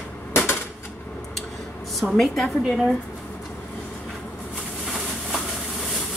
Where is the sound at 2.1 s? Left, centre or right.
Centre.